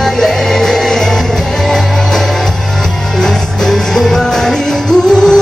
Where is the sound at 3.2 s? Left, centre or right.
Centre.